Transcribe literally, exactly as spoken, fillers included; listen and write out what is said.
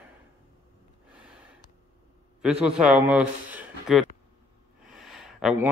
This was how most good at one.